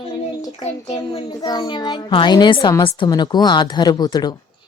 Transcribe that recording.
అన్నిటికంటే ముందుగా ఉన్నవాడు. ఆయనే సమస్తమునకు ఆధారభూతుడు.